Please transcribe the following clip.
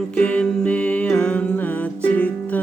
Kene ana cerita.